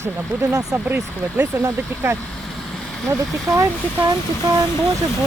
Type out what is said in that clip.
Буде нас обрискувати. Леся, треба тікати. Надо тікаємо, тікаємо, тікаємо. Боже, боже.